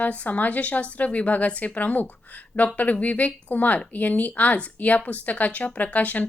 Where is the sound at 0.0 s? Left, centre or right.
Left.